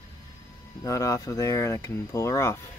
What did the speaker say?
Nut off of there, and I can pull her off.